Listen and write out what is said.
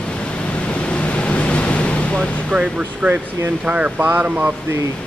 Sludge scraper scrapes the entire bottom of the